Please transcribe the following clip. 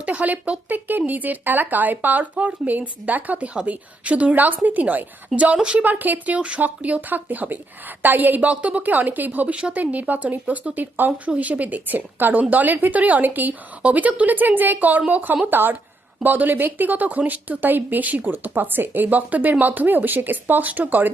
হলে প্রত্যেককে নিজের এলাকায় পারফরমেন্স দেখাতে হবে। শুধু রাজনীতি নয়, জনসেবার ক্ষেত্রেও সক্রিয় থাকতে হবে। তাই এই বক্তব্যকে অনেকেই ভবিষ্যতের নির্বাচনী প্রস্তুতির অংশ হিসেবে দেখছেন, কারণ দলের ভেতরে অনেকেই অভিযোগ তুলেছেন যে কর্মক্ষমতার বদলে ব্যক্তিগত ঘনিষ্ঠতাই বেশি গুরুত্ব পাচ্ছে। এই বক্তব্যের মাধ্যমে অভিষেক স্পষ্ট করে।